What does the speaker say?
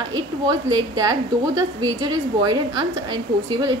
It was laid that though the wager is void and unenforceable, it